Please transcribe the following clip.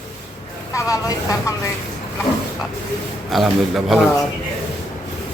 না, ভালো হয়েছে, আলহামদুলিল্লাহ। আলহামদুলিল্লাহ, ভালো হয়েছে।